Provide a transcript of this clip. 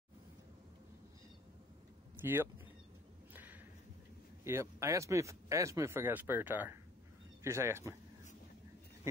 Yep. Yep. Ask me if I got a spare tire. Just ask me.